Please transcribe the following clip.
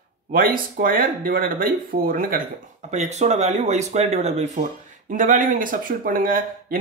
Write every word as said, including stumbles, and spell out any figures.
Y square divided by ஃபோர்னு கிடைக்கும். அப்போ எக்ஸோட value y square divided by four. இந்த வேல்யூ இங்கே சப்ஸ்டியூட் பண்ணுங்க.